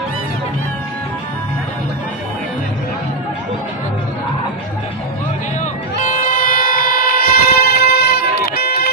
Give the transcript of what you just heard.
(no speech)